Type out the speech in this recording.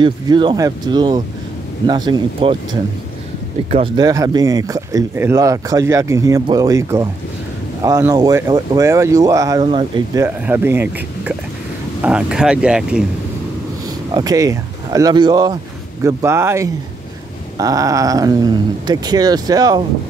If you don't have to do nothing important, because there have been a lot of carjacking here in Puerto Rico. I don't know wherever you are, I don't know if there have been a carjacking. Okay, I love you all. Goodbye. And take care of yourself.